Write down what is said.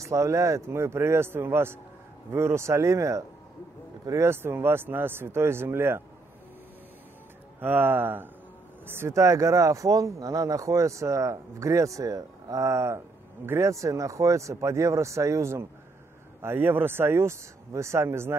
Благословляет. Мы приветствуем вас в Иерусалиме и приветствуем вас на Святой Земле. Святая гора Афон, она находится в Греции, а Греция находится под Евросоюзом. А Евросоюз, вы сами знаете,